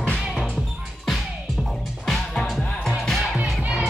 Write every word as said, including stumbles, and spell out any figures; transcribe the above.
Да, да, да, да, да.